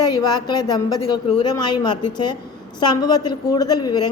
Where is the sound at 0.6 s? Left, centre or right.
Centre.